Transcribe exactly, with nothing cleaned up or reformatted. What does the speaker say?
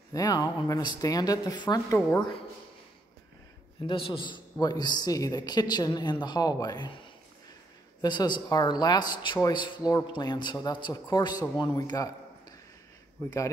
Now I'm gonna stand at the front door, and this is what you see, the kitchen and the hallway. This is our last choice floor plan, so that's of course the one we got we got.